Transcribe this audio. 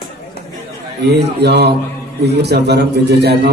Ini yo iki kerja bareng BJ Channel.